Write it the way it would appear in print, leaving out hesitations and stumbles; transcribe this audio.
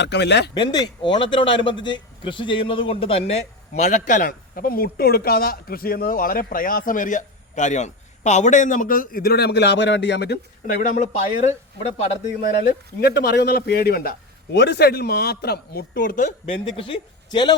തർക്കമില്ലേ. ബന്ദി ഓണത്തിനോടനുബന്ധിച്ച് കൃഷി ചെയ്യുന്നത് കൊണ്ട് തന്നെ മഴക്കാലാണ്. അപ്പം മുട്ട് കൊടുക്കാതെ കൃഷി ചെയ്യുന്നത് വളരെ പ്രയാസമേറിയ കാര്യമാണ്. അപ്പോൾ അവിടെ നമുക്ക് ഇതിലൂടെ നമുക്ക് ലാഭകരമായിട്ട് ചെയ്യാൻ പറ്റും. ഇവിടെ നമ്മൾ പയറ് ഇവിടെ പടർത്തിക്കുന്നതിനാൽ ഇങ്ങോട്ട് മറിയുന്നുള്ള പേടി വേണ്ട. ഒരു സൈഡിൽ മാത്രം മുട്ട് കൊടുത്ത് ബന്ദി കൃഷി ചില.